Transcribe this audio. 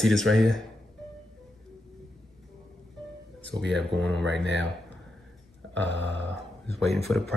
See this right here? That's what we have going on right now. Just waiting for the